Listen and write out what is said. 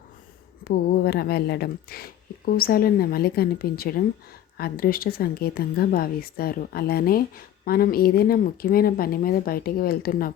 పువ్వు వెళ్ళడం, ఎక్కువసార్లు నెమలి కనిపించడం అదృష్ట సంకేతంగా భావిస్తారు. అలానే మనం ఏదైనా ముఖ్యమైన పని మీద బయటికి వెళ్తున్నప్పుడు.